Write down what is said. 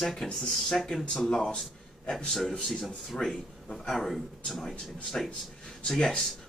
It's the second to last episode of season 3 of Arrow tonight in the States. So yes,